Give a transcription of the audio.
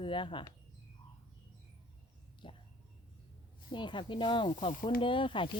อค่ะ จ้ะ นี่ค่ะพี่น้องขอบคุณเด้อค่ะที่